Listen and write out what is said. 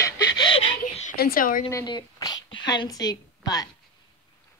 And so we're gonna do hide and seek, but.